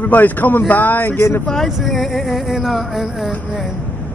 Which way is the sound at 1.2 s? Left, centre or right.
Left.